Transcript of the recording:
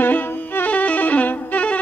(no speech)